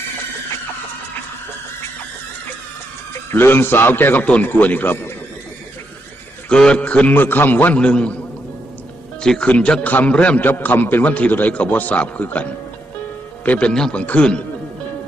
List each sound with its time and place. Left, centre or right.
3.3 s a man's voice: left
6.5 s a man's voice: centre
9.2 s a man's voice: centre